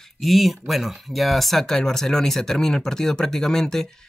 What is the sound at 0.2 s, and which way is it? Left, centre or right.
Speech, centre.